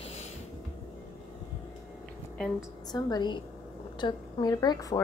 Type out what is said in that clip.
And somebody took made a break for